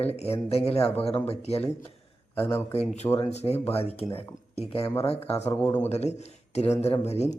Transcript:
എന്തെങ്കിലും അപകടം പറ്റിയാൽ അത് നമുക്ക് ഇൻഷുറൻസിനെ ബാധിക്കുന്നതാക്കും. ഈ ക്യാമറ കാസർഗോഡ് മുതൽ തിരുവനന്തപുരം വരെയും.